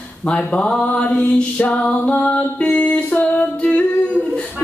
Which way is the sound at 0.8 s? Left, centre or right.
Left.